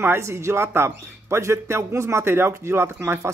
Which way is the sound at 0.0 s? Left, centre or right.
Right.